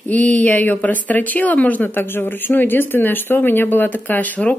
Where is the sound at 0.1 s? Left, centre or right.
Left.